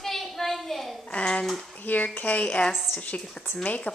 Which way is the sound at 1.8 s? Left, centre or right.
Left.